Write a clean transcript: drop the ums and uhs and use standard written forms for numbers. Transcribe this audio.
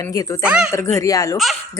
घेतो. त्यानंतर घरी आलो.